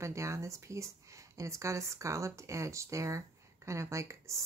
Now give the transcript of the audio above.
And down this piece, and it's got a scalloped edge there, kind of like